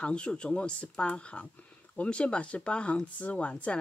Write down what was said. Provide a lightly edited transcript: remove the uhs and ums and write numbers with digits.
行数总共18行，我们先把18行织完，再来。